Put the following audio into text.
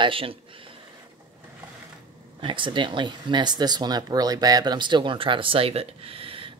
Fashion. I accidentally messed this one up really bad, but I'm still going to try to save it.